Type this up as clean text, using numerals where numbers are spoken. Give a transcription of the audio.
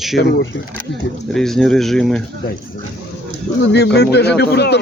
Чим різні режими. Ну, не, даже не буду.